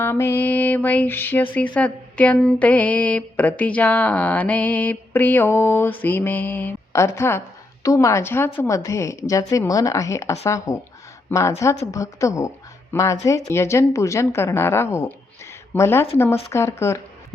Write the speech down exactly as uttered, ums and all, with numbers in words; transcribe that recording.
मामे वैश्यसि सत्यंते प्रतिजाने प्रियोऽसि मे. अर्थात तू माझ्याच मध्ये ज्याचे मन आहे असा हो, माझाच भक्त हो, माझेच यजनपूजन करणारा हो, मलाच नमस्कार कर.